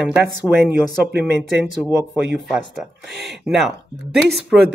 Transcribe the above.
That's when your supplement tend to work for you faster. Now, this product.